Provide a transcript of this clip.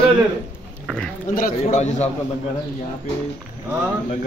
ये बाजी साहब का लंगर है यहाँ पे। लंगर।